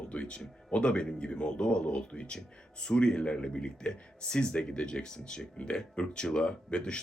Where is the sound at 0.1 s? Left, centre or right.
Left.